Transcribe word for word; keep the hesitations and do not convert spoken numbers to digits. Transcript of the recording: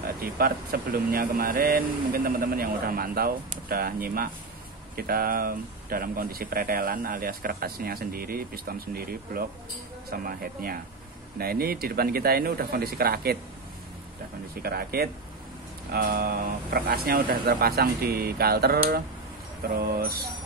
Di part sebelumnya kemarin mungkin teman-teman yang udah mantau, udah nyimak, kita dalam kondisi pretelan alias kerkasnya sendiri, piston sendiri, blok sama headnya. Nah, ini di depan kita ini udah kondisi kerakit, udah kondisi kerakit, eh, kerkasnya udah terpasang di kalter, terus.